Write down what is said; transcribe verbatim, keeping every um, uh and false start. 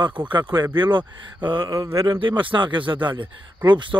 Ovako kako je bilo, verujem da ima snage za dalje. Klub sto.